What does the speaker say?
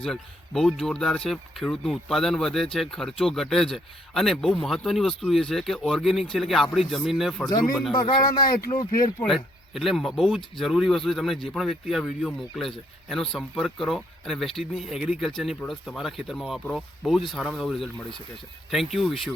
Result બહુ જ જોરદાર છે. ખેડૂતનું ઉત્પાદન વધે છે, ખર્ચો ઘટે છે અને બહુ મહત્વની વસ્તુ એ છે કે ઓર્ગેનિક છે, એટલે કે આપણી જમીનને ફળદ્રુપ જમીન બનાવે છે. બગાડાના એટલો ફેર પડે. Right? એટલે બહુ જ જરૂરી વસ્તુ છે. તમને જે પણ વ્યક્તિ આ વિડીયો મોકલે છે એનો સંપર્ક કરો અને વેસ્ટીજની એગ્રીકલ્ચરની પ્રોડક્ટ્સ તમારા ખેતરમાં વાપરો. બહુ જ સારામાં સારું રિઝલ્ટ મળી શકે છે. Thank you, wish you.